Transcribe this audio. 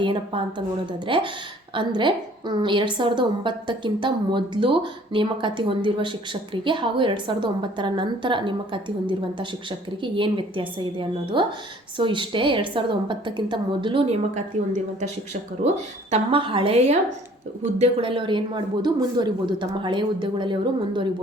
ಏನಪ್ಪ ಅಂತ ನೋಡೋದಾದರೆ, ಅಂದರೆ 2009ಕ್ಕಿಂತ ಮೊದಲು ನೇಮಕಾತಿ ಹೊಂದಿರುವ ಶಿಕ್ಷಕರಿಗೆ ಹಾಗೂ 2009ರ ನಂತರ ನೇಮಕಾತಿ ಹೊಂದಿರುವಂಥ ಶಿಕ್ಷಕರಿಗೆ ಏನು ವ್ಯತ್ಯಾಸ ಇದೆ ಅನ್ನೋದು. ಸೊ ಇಷ್ಟೇ, 2009ಕ್ಕಿಂತ ಮೊದಲು ನೇಮಕಾತಿ ಹೊಂದಿರುವಂಥ ಶಿಕ್ಷಕರು ತಮ್ಮ ಹಳೆಯ ಹುದ್ದೆಗಳಲ್ಲಿ ಅವ್ರು ಏನು ಮಾಡ್ಬೋದು? ಮುಂದುವರಿಬೋದು. ತಮ್ಮ ಹಳೆಯ ಹುದ್ದೆಗಳಲ್ಲಿ ಅವರು ಮುಂದುವರಿಬೋದು.